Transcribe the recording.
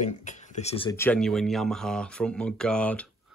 I think this is a genuine Yamaha front mudguard.